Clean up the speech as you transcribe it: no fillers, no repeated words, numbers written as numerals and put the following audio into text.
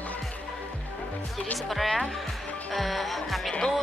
Jadi sebenarnya kami tuh